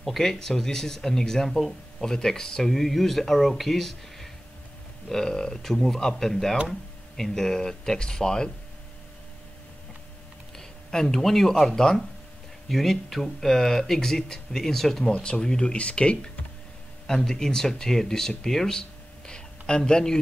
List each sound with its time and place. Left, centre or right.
0.0 s speech: centre
10.6 s a sound: centre
11.6 s speech: centre
15.1 s speech: left